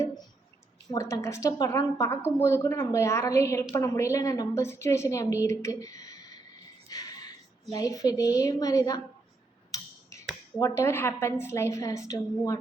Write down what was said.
ஒருத்தன் கஷ்டப்படுறான்னு பார்க்கும்போது கூட நம்ம யாராலையும் ஹெல்ப் பண்ண முடியல. ஏன்னா நம்ம சுச்சுவேஷனே அப்படி இருக்குது. லைஃப் இதே மாதிரி தான். Whatever happens, life has to move on.